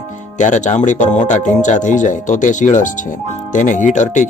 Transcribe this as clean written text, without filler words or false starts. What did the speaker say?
ત્યારે ચામડી પર મોટા ઢીમચા થઈ જાય તો તે શીળસ છે. તેને હીટ.